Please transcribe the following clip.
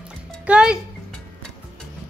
Guys.